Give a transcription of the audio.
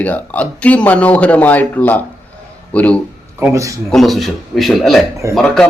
അതിമനോഹരമായിട്ടുള്ള ഒരു composition visual അല്ലേ? മറക്കാൻ.